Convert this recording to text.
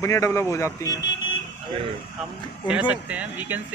कंपनियां डेवलप हो जाती हैं। अगर हम कह सकते हैं, we can.